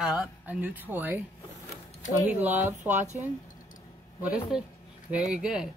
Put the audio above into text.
Up a new toy. So he loves watching. What is it? Very good.